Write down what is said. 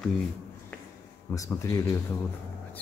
Мы смотрели это вот.